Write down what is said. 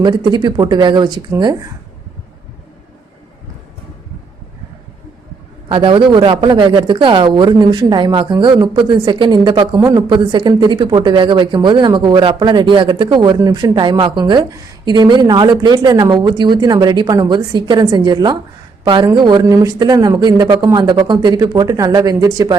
மாதிரி திருப்பி போட்டு வேக வச்சுக்கோங்க. அதாவது ஒரு அப்பளம் வேகிறதுக்கு ஒரு நிமிஷம் டைம் ஆகுங்க. 30 செகண்ட் இந்த பக்கமும் 30 செகண்ட் திருப்பி போட்டு வேக வைக்கும்போது நமக்கு ஒரு அப்பளம் ரெடி ஆகிறதுக்கு ஒரு நிமிஷம் டைம் ஆகுங்க. இதேமாரி 4 பிளேட்டில் நம்ம ஊற்றி ஊற்றி நம்ம ரெடி பண்ணும்போது சீக்கிரம் செஞ்சிடலாம். பாருங்கள், ஒரு நிமிஷத்தில் நமக்கு இந்த பக்கம் அந்த பக்கம் திருப்பி போட்டு நல்லா வெந்துருச்சு.